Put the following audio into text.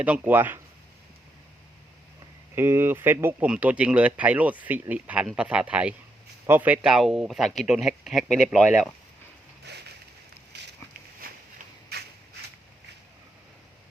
ไม่ต้องกลัว คือ Facebook ผมตัวจริงเลยไพโรจน์สิริพันธ์ภาษาไทย เพราะเฟซเก่าภาษาอังกฤษโดนแฮ็กไปเรียบร้อยแล้ว